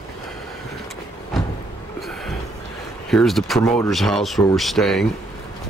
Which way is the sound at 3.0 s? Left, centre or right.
Centre.